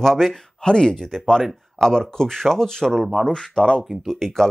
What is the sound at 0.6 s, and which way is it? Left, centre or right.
Speech, centre.